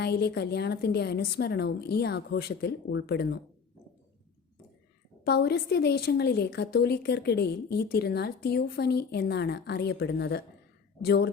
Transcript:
കല്യാണത്തിന്റെ അനുസ്മരണവും ഈ ആഘോഷത്തിൽ ഉൾപ്പെടുന്നു. പൗരസ്ത്യ ദേശങ്ങളിലെ കത്തോലിക്കർക്കിടയിൽ ഈ തിരുനാൾ തിയോഫനി എന്നാണ് അറിയപ്പെടുന്നത്.